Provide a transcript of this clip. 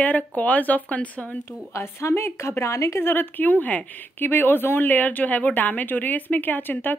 A cause of concern to us? हमें घबराने की ज़रूरत क्यों है कि भाई ओजोन लेयर जो है वो डैमेज हो रही है, इसमें क्या चिंता?